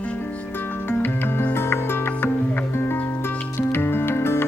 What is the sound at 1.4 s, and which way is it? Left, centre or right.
Music, left.